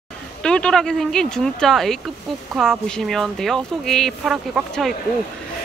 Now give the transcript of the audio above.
똘똘하게 생긴 중짜 A급 국화 보시면 돼요. 속이 파랗게 꽉 차있고.